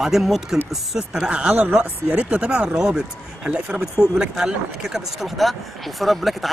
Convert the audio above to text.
بعدين متقن السوسته بقى على الراس. يا ريت نتابع الروابط، هنلاقي في رابط فوق بيقول لك اتعلم الكيكه بالسوسته لوحدها، وفي رابط بيقول لك.